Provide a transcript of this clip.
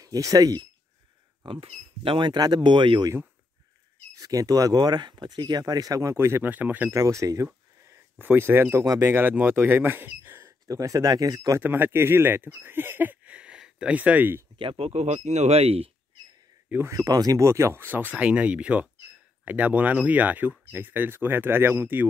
E é isso aí. Vamos dar uma entrada boa aí hoje, viu? Esquentou agora. Pode ser que apareça alguma coisa aí pra nós estar mostrando pra vocês, viu? Foi certo, não tô com uma bengala de moto hoje aí, mas tô com essa daqui que corta mais do que gilete. Então é isso aí. Daqui a pouco eu volto de novo aí. Viu? Chupãozinho boa aqui, ó. Sol saindo aí, bicho, ó. Aí dá bom lá no riacho, viu? É isso que eles correm atrás de algum tio.